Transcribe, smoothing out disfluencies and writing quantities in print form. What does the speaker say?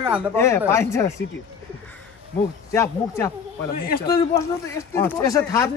ए पाइन्छ सिटी। मुख च्याप, मुख च्याप पहिला, मुख च्याप। यस्तरी बस्नु त, यस्तरी। यसो थाप्ने।